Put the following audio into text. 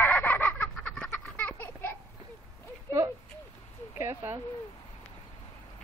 Oh, careful.